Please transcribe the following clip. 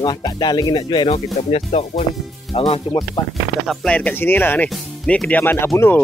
Tak ada lagi nak jual no. Kita punya stok pun cuma sempat kita supply dekat sini lah ni. Ni kediaman Abu Nur.